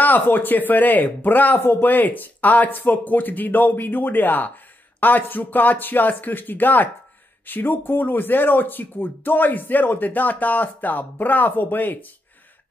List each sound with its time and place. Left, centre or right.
0.0 s speech: left